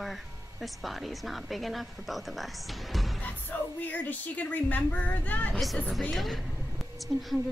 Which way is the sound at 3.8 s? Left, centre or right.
Left.